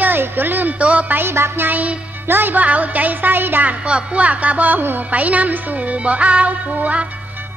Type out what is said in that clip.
ยจนลืมโตไปบักใหญ่เลยบ่เอาใจใส่ด้านครอบครัวกะบ่หูไปนำสู่บ่เอาผัว